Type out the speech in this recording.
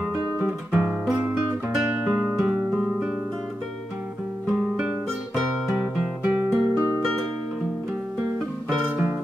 (no speech)